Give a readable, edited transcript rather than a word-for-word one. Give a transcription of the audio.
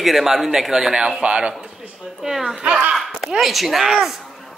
Végére már mindenki nagyon elfáradt. Ja. Mit csinálsz?